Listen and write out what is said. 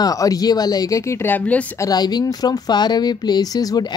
और ये वाला एक है कि travellers arriving from far away places would